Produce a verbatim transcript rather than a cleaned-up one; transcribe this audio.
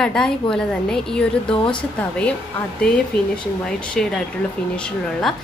കടായി പോലെ തന്നെ ഈ ഒരു ദോശ തവയും അതേ ഫിനിഷിങ്, വൈറ്റ് ഷെയ്ഡായിട്ടുള്ള ഫിനിഷിലുള്ള.